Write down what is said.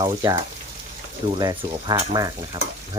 เขาจะ ดูแลสุขภาพมากนะครับ